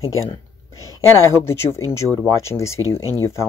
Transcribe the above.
Again. And I hope that you've enjoyed watching this video and you found